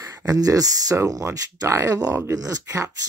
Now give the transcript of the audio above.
And there's so much dialogue in this capsule.